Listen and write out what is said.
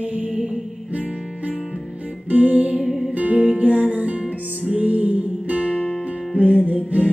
If you're gonna sleep with a